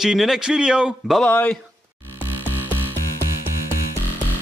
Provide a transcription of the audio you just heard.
See you in the next video. Bye bye.